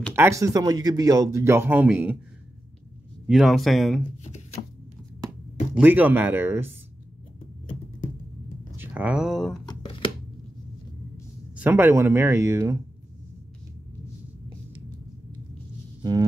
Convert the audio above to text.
Actually, someone you could be your homie. You know what I'm saying? Legal matters. Child. Somebody want to marry you.